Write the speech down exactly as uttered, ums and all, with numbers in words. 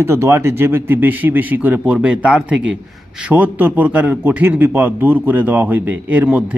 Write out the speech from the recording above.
দোয়াটি যে ব্যক্তি বেশি বেশি করে পড়বে তার থেকে সত্তর প্রকারের কঠিন বিপদ দূর করে দেওয়া হইবে। এর মধ্যে।